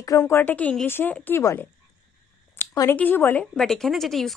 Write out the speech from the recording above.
অতিক্রম করাটাকে ইংলিশে কি বলে? অনেক কিছু বলে, বাট এখানে যেটা ইউজ।